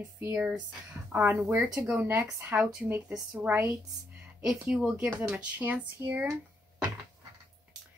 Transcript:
Fears on where to go next, how to make this right, if you will give them a chance here.